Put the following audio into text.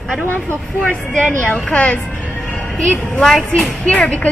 I don't want to force Daniel because he likes it here because.